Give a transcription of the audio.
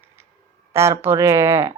তারপরে।